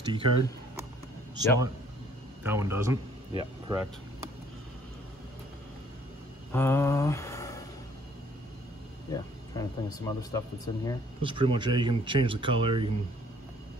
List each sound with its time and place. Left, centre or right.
0.0 s speech: centre
2.4 s speech: centre
6.5 s a sound: centre
9.1 s speech: centre
11.2 s speech: centre